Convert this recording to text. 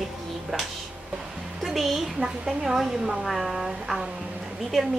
Brush. Today, nakita nyo yung mga detailed.